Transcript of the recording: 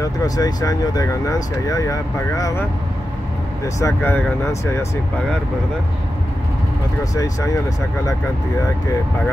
Otros 6 años de ganancia ya pagaba, le saca de ganancia ya sin pagar, ¿verdad? Otros 6 años le saca la cantidad que pagaba.